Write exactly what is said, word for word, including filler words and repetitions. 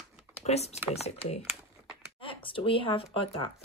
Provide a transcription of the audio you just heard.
Crisps, basically. Next, we have Otap.